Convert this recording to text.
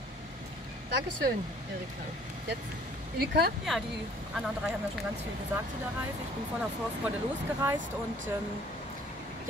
Dankeschön, Erika. Jetzt Ilka? Ja, die anderen drei haben ja schon ganz viel gesagt zu der Reise. Ich bin voller Vorfreude losgereist und